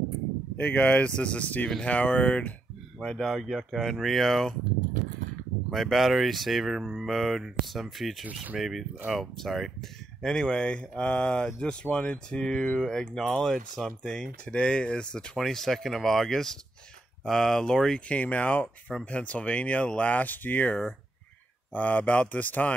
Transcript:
Hey guys, this is Stephen Howard, my dog Yucca and Rio. My battery saver mode, some features maybe, oh, sorry. Anyway, just wanted to acknowledge something. Today is the 22nd of August. Lori came out from Pennsylvania last year about this time.